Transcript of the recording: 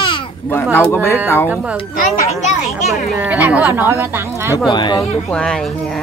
Đâu có biết đâu. Cảm ơn cô. Cái này của bà nội bà tặng hả? Nước ngoài. Cô nước ngoài.